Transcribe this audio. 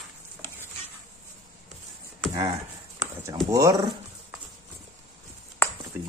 Nah, kita campur seperti